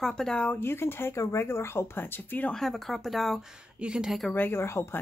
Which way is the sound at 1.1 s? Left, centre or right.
Left.